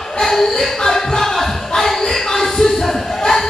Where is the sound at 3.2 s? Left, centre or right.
Centre.